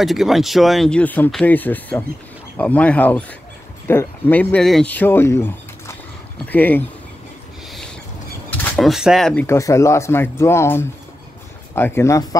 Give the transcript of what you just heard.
To keep on showing you some places of my house that maybe I didn't show you. Okay, I'm sad because I lost my drone. I cannot find.